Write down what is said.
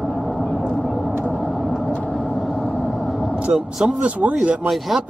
So some of us worry that might happen.